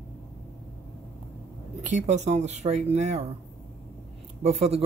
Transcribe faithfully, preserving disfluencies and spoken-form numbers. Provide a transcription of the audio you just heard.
Keep us on the straight and narrow. But for the